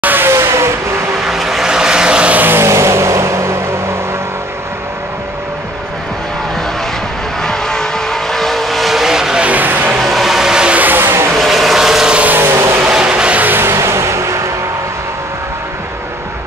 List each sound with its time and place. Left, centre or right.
0.0 s vehicle: right
0.3 s vehicle: right
1.2 s vehicle: centre
2.4 s vehicle: right
7.4 s vehicle: centre
9.5 s a sound: right
10.0 s a sound: centre
10.8 s vehicle: right
11.3 s vehicle: centre
12.1 s vehicle: right
12.4 s vehicle: right
13.0 s music: centre
13.4 s music: right